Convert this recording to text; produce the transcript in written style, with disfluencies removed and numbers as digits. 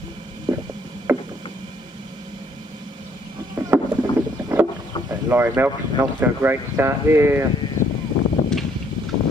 Laurie Malcolm off to a great start there.